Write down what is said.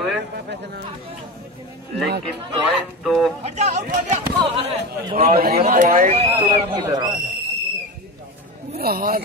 लेकिन पॉइंट तो और ये पॉइंट तुरंत की तरफ।